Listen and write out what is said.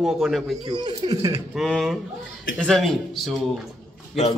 Ankò nan prank yo. Mezanmi, so.